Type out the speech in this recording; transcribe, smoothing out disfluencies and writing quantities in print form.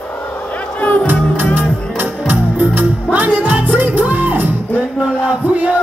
Mani gatigwe eno love.